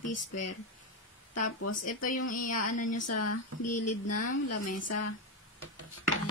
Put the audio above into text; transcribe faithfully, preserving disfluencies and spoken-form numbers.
T-square. Tapos, ito yung iaano nyo sa gilid ng lamesa.